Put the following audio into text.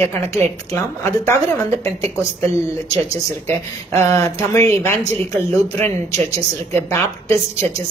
கணக்கில் எடுத்துக்கலாம். அது தவிர வந்து பெந்தெகோஸ்தல் சர்ச்சஸ் இருக்கு, தமிழ் இவாஞ்சலிக்கல் லூத்ரன் சர்ச்சஸ் இருக்கு, பேப்டிஸ்ட் சர்ச்சஸ்.